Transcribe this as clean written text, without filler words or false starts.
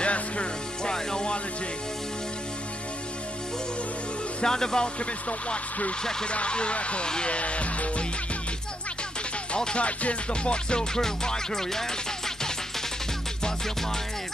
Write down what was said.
Yes, crew. Technology. Sound of Alchemist on Wax Crew. Check it out, new record. Yeah, boy. All tight Jins, the Fox Hill crew, my crew, yes? Bust your mind.